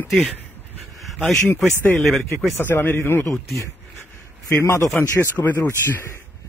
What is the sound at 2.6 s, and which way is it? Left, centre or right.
Speech, left.